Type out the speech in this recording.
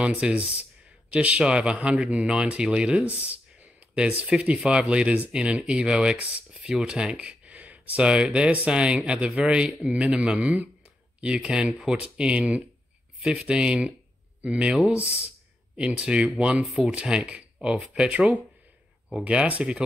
Is just shy of 190 litres. There's 55 litres in an EvoX fuel tank. So they're saying at the very minimum, you can put in 15 mils into one full tank of petrol or gas, if you call